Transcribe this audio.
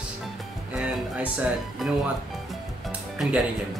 And I said, you know what? I'm getting him.